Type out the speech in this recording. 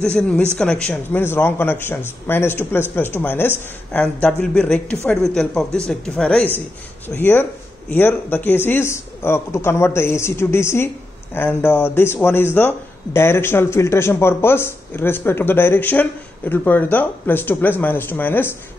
This in misconnections, means wrong connections, minus to plus, plus to minus, and that will be rectified with the help of this rectifier IC. So here the case is to convert the AC to DC, and this one is the directional filtration purpose. Irrespective of the direction, it will provide the plus to plus, minus to minus.